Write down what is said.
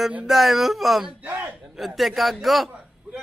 Them die, my fam. You take a go.